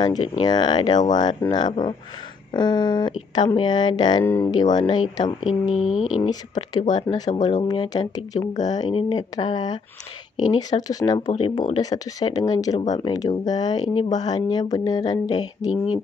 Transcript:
Selanjutnya ada warna apa? Hitam ya, dan di warna hitam ini seperti warna sebelumnya, cantik juga. Ini netral ya. Ini 160.000 udah satu set dengan jilbabnya juga. Ini bahannya beneran deh dingin.